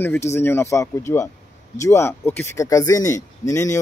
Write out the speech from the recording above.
Ni vitu zenye unafaa kujua. Jua ukifika kazini ni nini.